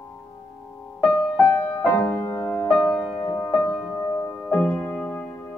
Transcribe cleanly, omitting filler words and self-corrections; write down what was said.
(no speech)